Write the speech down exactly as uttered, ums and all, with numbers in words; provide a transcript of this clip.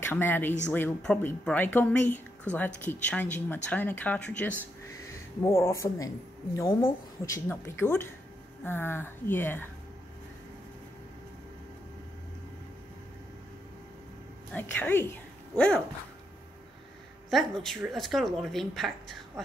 Come out easily. It'll probably break on me because I have to keep changing my toner cartridges more often than normal, which would not be good. Uh, yeah. Okay, well, that looks, that's got a lot of impact. I